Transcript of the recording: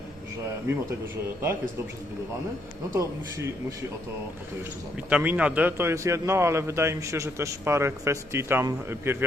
Że mimo tego, że tak, jest dobrze zbudowany, no to musi o to jeszcze zadbać. Witamina D to jest jedno, ale wydaje mi się, że też parę kwestii tam.